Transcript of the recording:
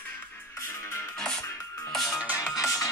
(no speech)